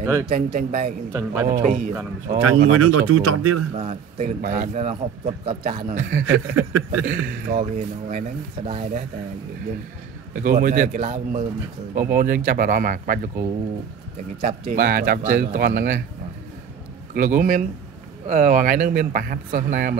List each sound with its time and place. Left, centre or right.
0.0 s a man's voice: centre
0.3 s a man's voice: right
1.1 s speech: centre
1.5 s a man's voice: right
2.7 s speech: right
3.7 s a man's voice: right
10.3 s a man's voice: right
17.1 s a man's voice: right